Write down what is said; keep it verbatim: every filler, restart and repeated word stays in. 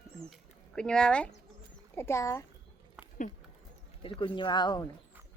കുഞ്ഞുവാവേ, ടാറ്റാ. ഒരു കുഞ്ഞുവാവാണ്.